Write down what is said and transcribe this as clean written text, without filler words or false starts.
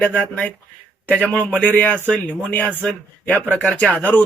जात नाहीत. त्याच्यामुळे मलेरिया असेल, न्युमोनिया असेल, या प्रकारचे आजार.